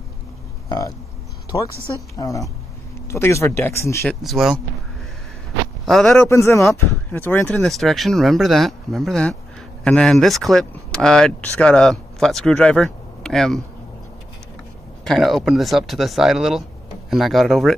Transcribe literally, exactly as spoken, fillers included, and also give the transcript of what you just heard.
Uh, Torx, is it? I don't know. It's what they use for decks and shit as well. Uh, that opens them up, and it's oriented in this direction. Remember that. Remember that. And then this clip, I uh, just got a flat screwdriver and kind of opened this up to the side a little, and I got it over it.